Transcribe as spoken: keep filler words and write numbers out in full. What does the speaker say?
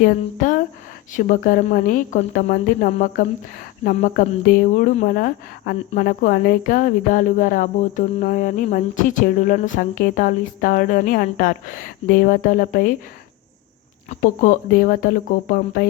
అత్యంత శుభకరం అని కొంతమంది నమ్మకం నమ్మకం. దేవుడు మన మనకు అనేక విధాలుగా రాబోతున్నాయని మంచి చెడులను సంకేతాలు ఇస్తాడని అంటారు. దేవతలపై దేవతలు కోపంపై.